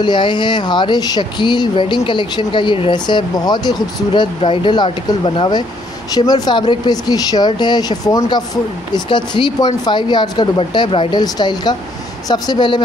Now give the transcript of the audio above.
ले आए हैं हारिस शकील वेडिंग कलेक्शन का ये ड्रेस है। बहुत ही खूबसूरत ब्राइडल आर्टिकल बना हुआ है। शिमर फैब्रिक पे इसकी शर्ट है, शिफॉन का इसका 3.5 यार्ड्स का दुपट्टा है ब्राइडल स्टाइल का। सबसे पहले मैं